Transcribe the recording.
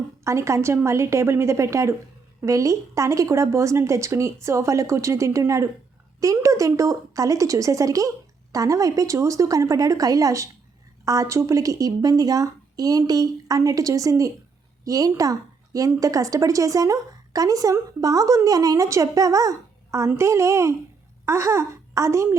అని కంచం మళ్ళీ టేబుల్ మీద పెట్టాడు. వెళ్ళి తనకి కూడా భోజనం తెచ్చుకుని సోఫాలో కూర్చుని తింటున్నాడు. తింటూ తింటూ తలెత్తి చూసేసరికి తన వైపే చూస్తూ కనపడ్డాడు కైలాష్. ఆ చూపులకి ఇబ్బందిగా ఏంటి అన్నట్టు చూసింది. ఏంటా, ఎంత కష్టపడి చేశాను, కనీసం బాగుంది అని అయినా చెప్పావా? అంతేలే. ఆహా, అదేం.